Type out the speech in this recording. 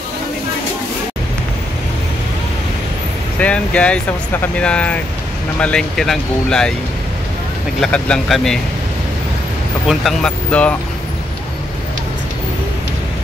So yan guys, tapos na kami na namalengke ng gulay. Naglakad lang kami papuntang McDo.